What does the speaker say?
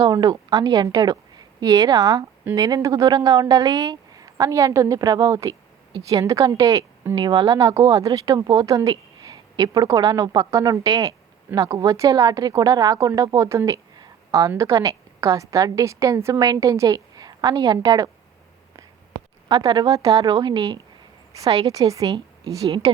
ఉండు అని అంటాడు. ఏరా నేనెందుకు దూరంగా ఉండాలి అని అంటుంది ప్రభావతి. ఎందుకంటే నీ వల్ల నాకు అదృష్టం పోతుంది. ఇప్పుడు కూడా నువ్వు పక్కనుంటే నాకు వచ్చే లాటరీ కూడా రాకుండా పోతుంది. అందుకనే కాస్త డిస్టెన్స్ మెయింటైన్ చేయి అని అంటాడు. ఆ తర్వాత రోహిణి సైగ చేసి ఏంటంటే.